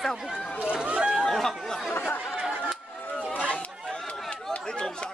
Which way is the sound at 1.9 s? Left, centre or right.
Left.